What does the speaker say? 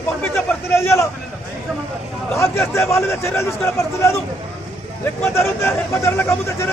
పంపించే పరిస్థితి లేదు. ఇలా లాక్ చేస్తే వాళ్ళ మీద చర్యలు తీసుకునే పరిస్థితి లేదు. ఎక్కువ ధరలకు అమ్మితే చర్యలు.